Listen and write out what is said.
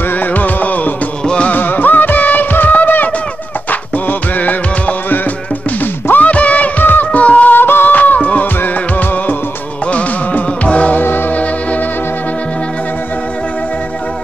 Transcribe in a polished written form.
Hobe, hobe. Hobe, hobe. Hobe, hobe.